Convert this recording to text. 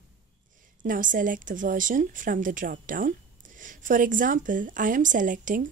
Now select the version from the drop-down. For example, I am selecting